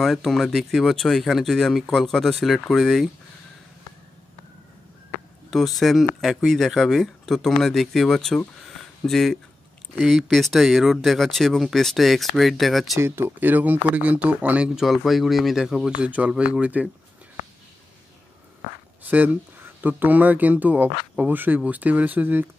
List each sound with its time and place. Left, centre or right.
0.0 s speech: centre
5.5 s speech: centre
8.6 s a sound: centre
9.9 s speech: centre
12.9 s speech: right
13.4 s speech: right
14.8 s speech: centre
15.9 s speech: right
19.0 s speech: right